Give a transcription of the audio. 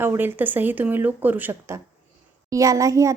आवडेल तसंही तुम्ही लुक करू शकता. यालाही.